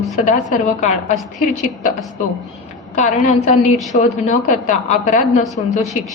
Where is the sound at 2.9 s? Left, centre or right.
Left.